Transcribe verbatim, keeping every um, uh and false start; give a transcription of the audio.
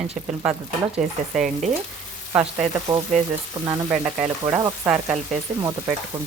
నేను చెప్పిన పద్ధతిలో చేసేసేయండి. ఫస్ట్ అయితే పోపు వేసేసుకున్నాను. బెండకాయలు కూడా ఒకసారి కలిపేసి మూత పెట్టుకుంటాను.